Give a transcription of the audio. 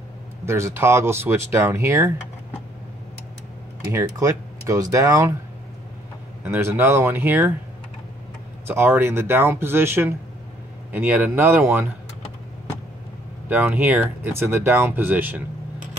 There's a toggle switch down here. You can hear it click, goes down. And there's another one here. It's already in the down position. And yet another one down here, it's in the down position.